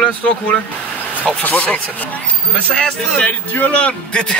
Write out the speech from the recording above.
Stor cola. Åh, for satan. Hvad så, Astrid? Det er Daddy Dyrlund. Det er.